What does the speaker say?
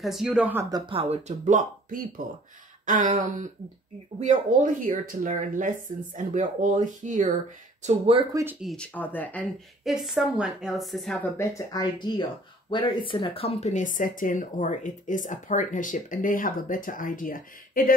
Because you don't have the power to block people. We are all here to learn lessons, and we are all here to work with each other. And if someone else has have a better idea, whether it's in a company setting or it is a partnership, and they have a better idea, it